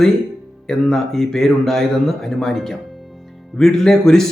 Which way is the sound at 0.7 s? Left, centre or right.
Centre.